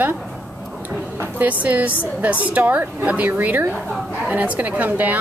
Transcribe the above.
This is the start of the ureter, and it's going to come down.